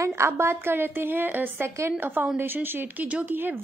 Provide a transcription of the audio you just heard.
And अब बात कर लेते हैं second foundation shade की, जो कि है।